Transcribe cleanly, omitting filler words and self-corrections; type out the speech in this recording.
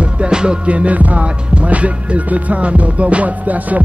With that look in his eye, my dick is the time, you're the ones that's